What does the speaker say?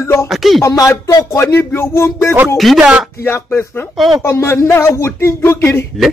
Lọ. Àkì. Ọmọ àtọkọ níbi owó ń gbé so. Ọ̀kìdá. Òkì àpẹ̀sán. Ọmọ náà wo tí ń jókèrè. Lẹ́.